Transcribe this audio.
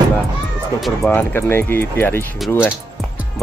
इसको कुर्बान करने की तैयारी शुरू है।